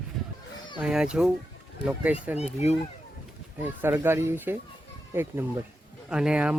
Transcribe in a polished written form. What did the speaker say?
અહીંયા જોઉં location, view સરગાર્યું છે, એક નંબર. અને આમ.